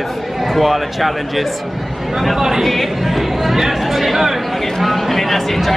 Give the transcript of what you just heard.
Koala challenges. Yes, and then that's it.